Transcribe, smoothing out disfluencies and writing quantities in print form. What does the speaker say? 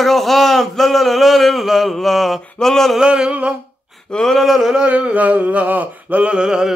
الحمد. لا لا لا لا لا لا لا لا لا لا لا لا لا لا لا لا.